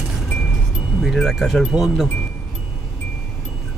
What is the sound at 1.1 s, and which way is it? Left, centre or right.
Speech, centre.